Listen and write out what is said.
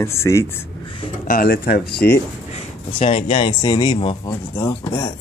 Seats, all that type of shit. But y'all ain't seen these motherfuckers though. I forgot.